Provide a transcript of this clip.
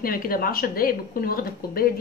تنامي كده ب10 دقايق بتكوني واخده الكوباية دي.